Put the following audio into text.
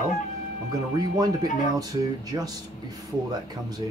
I'm going to rewind a bit now to just before that comes in.